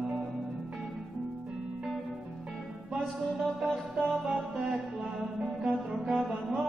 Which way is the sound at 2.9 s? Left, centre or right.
Centre.